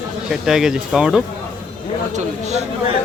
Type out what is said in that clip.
60 টাকা KG. Tomato? 40।